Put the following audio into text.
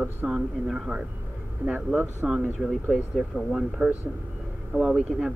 Song in their heart. And that love song is really placed there for one person. And while we can have